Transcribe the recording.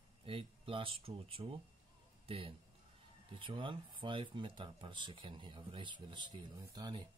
8 plus 2 chu 10. Tichuan 5 meter per second hi average velocity lo ni ta ni.